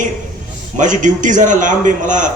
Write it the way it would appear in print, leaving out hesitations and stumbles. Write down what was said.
माझी ड्युटी जरा लांब आहे, मला.